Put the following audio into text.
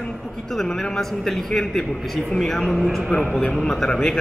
Un poquito de manera más inteligente, porque sí fumigamos mucho, pero podíamos matar abejas.